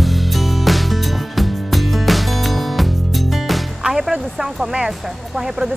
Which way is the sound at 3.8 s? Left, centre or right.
Centre.